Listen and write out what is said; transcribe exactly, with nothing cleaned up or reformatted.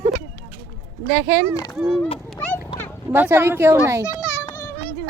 দেখেন বাচ্চারই কেউ নাই।